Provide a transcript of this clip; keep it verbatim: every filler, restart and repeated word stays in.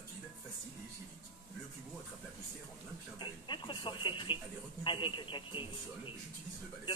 Rapide, facile et hygiénique. Le plumeau attrape la poussière en un clin d'œil. Quatre forfaits free avec le quatre G J'utilise le balai.